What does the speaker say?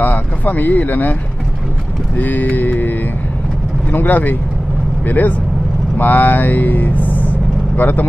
Com a família, né? E não gravei, beleza? Mas agora estamos.